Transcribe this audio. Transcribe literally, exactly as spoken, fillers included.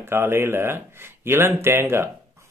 காலையில் இளம் தேங்காய்.